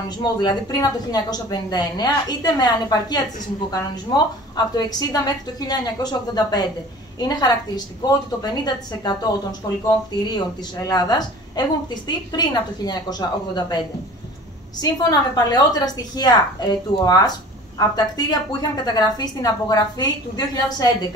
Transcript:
Κανονισμό, δηλαδή πριν από το 1959, είτε με ανεπαρκή αντισεισμικό κανονισμό από το 60 μέχρι το 1985. Είναι χαρακτηριστικό ότι το 50% των σχολικών κτηρίων της Ελλάδας έχουν κτιστεί πριν από το 1985. Σύμφωνα με παλαιότερα στοιχεία του ΟΑΣΠ, από τα κτίρια που είχαν καταγραφεί στην απογραφή του 2011,